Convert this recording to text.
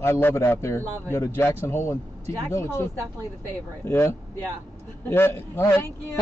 I love it out there. Love it. Go to Jackson Hole and Teton Village. Jackson Hole is definitely the favorite. Yeah. Yeah. Yeah. All right. Thank you.